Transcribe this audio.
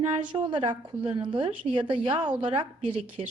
Enerji olarak kullanılır ya da yağ olarak birikir.